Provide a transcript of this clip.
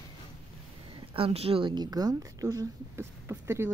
Анжела Гигант тоже повторила.